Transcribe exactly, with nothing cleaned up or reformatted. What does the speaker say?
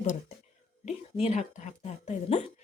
ಬರುತ್ತೆ. ನೋಡಿ, ನೀರು ಹಾಕ್ತಾ ಹಾಕ್ತಾ ಹಾಕ್ತಾ ಇದನ್ನು.